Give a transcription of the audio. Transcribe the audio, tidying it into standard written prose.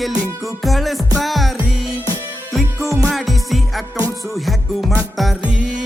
Link ಕಳಿಸ್ತಾರಿ, click ಮಾಡಿಸಿ accounts hack ಮಾಡ್ತಾರಿ.